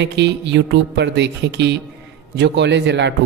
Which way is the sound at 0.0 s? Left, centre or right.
Right.